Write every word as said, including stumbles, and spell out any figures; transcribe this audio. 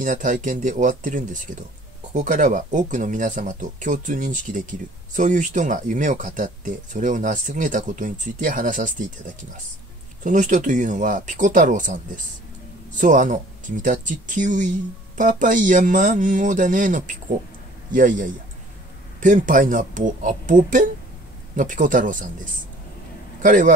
な体験で終わってるんですけど、ここからは多くの皆様と共通認識できる、そういう人が夢を語ってそれを成し遂げたことについて話させていただきます。その人というのはピコ太郎さんです。そう、あの、君たちキウイ、パパイヤマンゴーだねのピコ。いやいやいや、ペンパイナッポー、アッポーペンのピコ太郎さんです。彼は